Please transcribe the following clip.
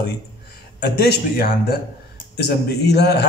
قديش بقي عندها؟ إذا بقي لها.